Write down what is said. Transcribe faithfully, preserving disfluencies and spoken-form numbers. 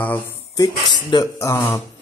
Uh, fix the uh,